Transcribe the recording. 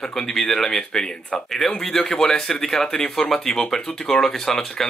Per condividere la mia esperienza. Ed è un video che vuole essere di carattere informativo per tutti coloro che stanno cercando.